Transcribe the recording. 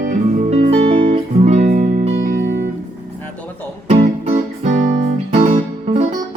ตัวผสม